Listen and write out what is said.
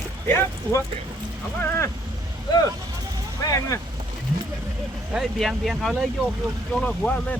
เดี๋ยวหัวเอามา เออ แม่งอะ เฮ้ยเบี่ยงเบี่ยงเขาเลยโยกโยกโยกหัวเลย